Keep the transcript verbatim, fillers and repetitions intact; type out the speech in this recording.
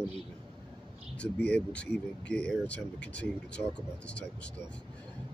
Even to be able to even get airtime to continue to talk about this type of stuff.